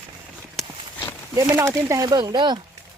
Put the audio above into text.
เดี๋ยวแม่น้องทิมจะให้เบิ่งเด้อ